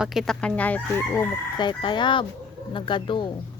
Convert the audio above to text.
Pakita kaniayo ti umok tay tayab. Nagadu.